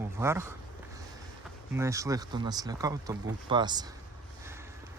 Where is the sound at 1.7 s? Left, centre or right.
Centre.